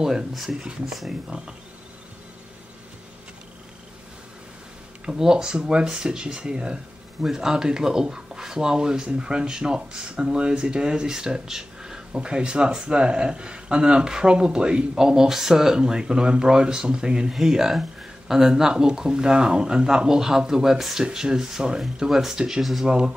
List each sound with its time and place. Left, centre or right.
1.3 s speech: right
5.0 s speech: centre
12.1 s speech: right; by 22.8 s centre
22.8 s speech: right